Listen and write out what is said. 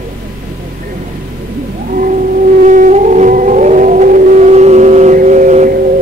(no speech)